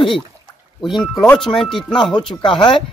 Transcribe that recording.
भी इंक्रोचमेंट इतना हो चुका है।